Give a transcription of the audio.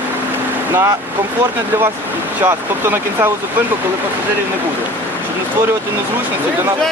На комфортний для вас час, тобто на кінцеву зупинку, коли пасажирів не буде. Щоб не створювати незручності для нас.